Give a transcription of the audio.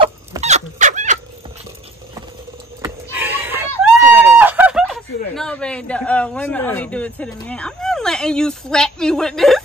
No, babe, the women only do it to the men. I'm not letting you slap me with this.